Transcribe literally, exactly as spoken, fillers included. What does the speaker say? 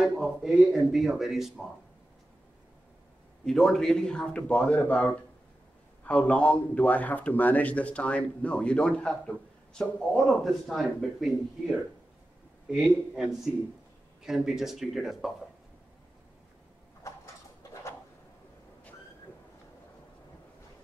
Of A and B are very small. You don't really have to bother about how long do I have to manage this time. No, you don't have to. So all of this time between here, A and C, can be just treated as buffer.